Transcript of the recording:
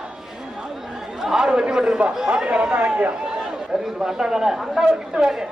ஆறு வெற்றி பெற்றிருப்பா. மாட்டுக்கார அண்டா வாங்கியா? சரி, அண்டா தானே? அண்டா ஒரு கிட்டு வாங்க.